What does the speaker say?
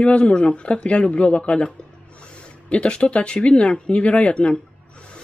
Невозможно, как я люблю авокадо. Это что-то очевидное, невероятное.